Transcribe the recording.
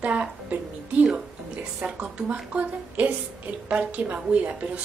Está permitido ingresar con tu mascota es el Parque Mahuida, pero